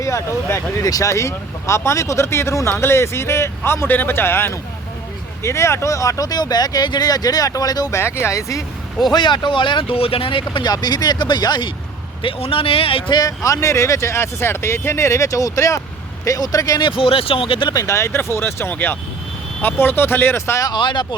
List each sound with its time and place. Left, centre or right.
0.0 s speech: left
7.9 s speech: left
9.1 s speech: left
12.2 s speech: left
13.1 s speech: left
16.8 s speech: left
17.7 s speech: left
20.6 s speech: left